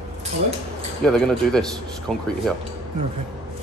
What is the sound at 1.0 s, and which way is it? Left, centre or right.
A man's voice, centre.